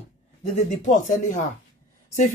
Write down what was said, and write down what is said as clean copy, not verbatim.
They dey deport anyhow. So if